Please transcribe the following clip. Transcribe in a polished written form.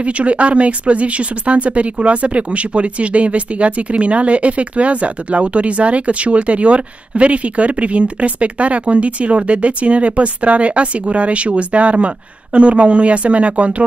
Serviciului Arme, Exploziv și Substanțe Periculoase, precum și polițiști de investigații criminale, efectuează atât la autorizare cât și ulterior verificări privind respectarea condițiilor de deținere, păstrare, asigurare și uz de armă. În urma unui asemenea control,